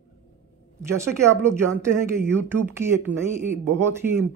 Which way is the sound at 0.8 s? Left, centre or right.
Centre.